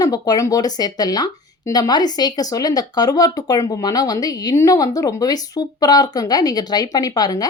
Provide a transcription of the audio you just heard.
நம்ம குழம்போடு சேர்த்துடலாம். இந்த மாதிரி சேர்க்க சொல்ல இந்த கருவாட்டு குழம்பு மனம் வந்து இன்னும் வந்து ரொம்பவே சூப்பராக இருக்குங்க. நீங்கள் ட்ரை பண்ணி பாருங்கள்.